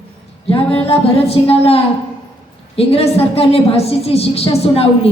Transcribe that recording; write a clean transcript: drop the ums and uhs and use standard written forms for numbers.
ज्या वेळेला भरतसिंगाला इंग्रज सरकारने फाशीची शिक्षा सुनावली.